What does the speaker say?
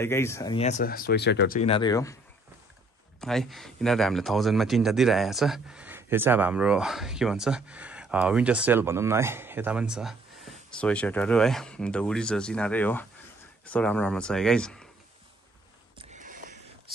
Guys. अनि यहाँ छ स्वेट सर्टहरू चाहिँ यिनीहरू हो है। यिनीहरू हामीले 1000मा तिनवटा दिइरहेको छ। यो चाहिँ अब हाम्रो के भन्छ विन्टर सेल भनौँ न है। यता पनि छ स्वेट सर्टहरू है। अन्त हुडिजहरू चाहिँ यिनीहरू हो। यस्तो राम्रो राम्रो छ है गाइज।